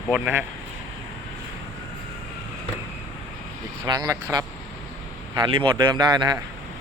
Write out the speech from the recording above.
บนนะฮะ อีกครั้งนะครับ ผ่านรีโมทเดิมได้นะฮะ